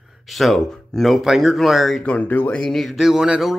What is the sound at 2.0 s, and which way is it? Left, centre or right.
Speech, left.